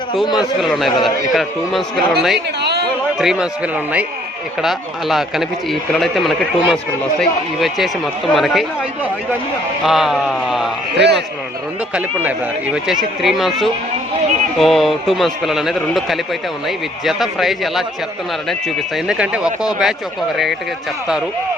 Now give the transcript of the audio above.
2 months పిల్లలు ఉన్నాయి brother. ఇక్కడ 2 మంత్స్ పిల్లలు ఉన్నాయి, 3 మంత్స్ పిల్లలు ఉన్నాయి. ఇక్కడ అలా కనిపించి ఈ పిల్లలు అయితే మనకి 2 మంత్స్ పిల్లలు వస్తాయి. ఇవి వచ్చేసి మొత్తం మనకి 3 మంత్స్ పిల్లలు ఉన్నాయి. రెండు కలిపి ఉన్నాయి బ్రదర్. ఇవి వచ్చేసి 3 మంత్స్, 2 మంత్స్ పిల్లలు అనేది రెండు కలిపి అయితే ఉన్నాయి. ఇవి జత ప్రైజ్ ఎలా చెప్తున్నారు అనేది చూపిస్తాను. ఎందుకంటే ఒక్కొక్క బ్యాచ్ ఒక్కొక్క రేటుగా చెప్తారు.